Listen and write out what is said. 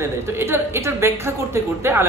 দেয়। তো এটার ব্যাখ্যা করতে করতে।